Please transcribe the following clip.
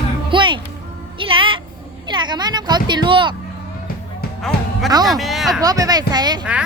ห่วย อีหลาอีหลากับมาน้ำเขาติลูก เอ้ามา เอา จ้าแม่ เอาผัวไปไว้ใส่ ฮะ